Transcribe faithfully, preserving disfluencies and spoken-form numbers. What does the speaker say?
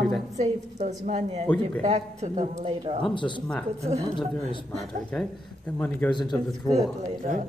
Do that. Save those money and give Oh, you bet. back to them later on. Mums are smart. Mums are very smart, okay? That money goes into the drawer. It's good later. Okay?